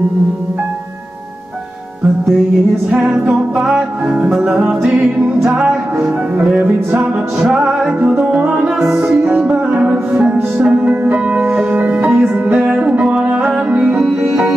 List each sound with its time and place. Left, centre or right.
2.9 s music: centre
4.4 s music: centre